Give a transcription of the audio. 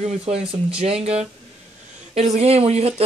We're going to be playing some Jenga. It is a game where you have to